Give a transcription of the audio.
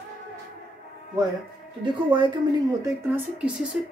Via. तो देखो via का मीनिंग होता है एक तरह से किसी से।